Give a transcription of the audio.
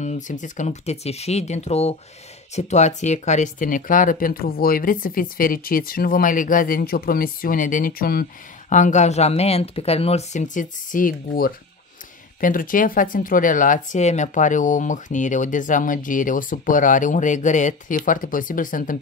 Simțiți că nu puteți ieși dintr-o situație care este neclară pentru voi, vreți să fiți fericiți și nu vă mai legați de nicio promisiune, de niciun angajament pe care nu-l simțiți sigur. Pentru cei aflați într-o relație, mi-apare o mâhnire, o dezamăgire, o supărare, un regret. E foarte posibil să întâmple.